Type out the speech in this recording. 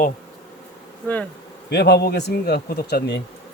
왜? 왜 바보겠습니까, 구독자님?